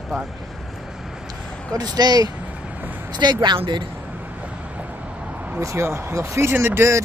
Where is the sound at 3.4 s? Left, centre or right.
Right.